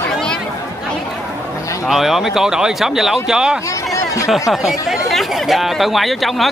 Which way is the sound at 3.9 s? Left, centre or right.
Left.